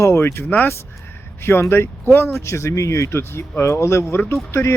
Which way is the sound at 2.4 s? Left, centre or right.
Left.